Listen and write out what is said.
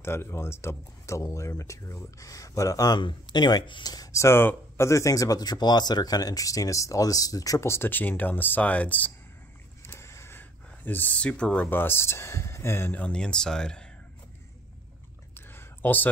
That, well, it's double layer material. But anyway, so other things about the Triple Aught that are kind of interesting is all this, the triple stitching down the sides is super robust, and on the inside. Also,